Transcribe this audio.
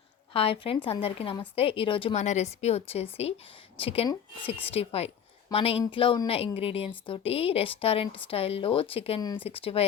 Hi friends, అందరికీ నమస్తే. ఈరోజు మన రెసిపీ వచ్చేసి చికెన్ 65. మన ఇంట్లో ఉన్న ఇంగ్రీడియంట్స్ తోటి రెస్టారెంట్ స్టైల్లో చికెన్ 65.